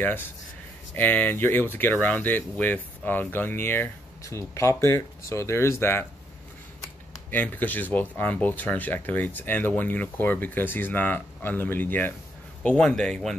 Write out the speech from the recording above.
Yes, and you're able to get around it with Gungnir to pop it. So there is that. And because she's both on both turns, she activates. And the one Unicore because he's not unlimited yet. But one day.